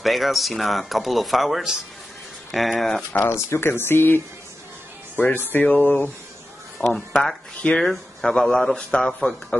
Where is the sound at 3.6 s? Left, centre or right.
Left.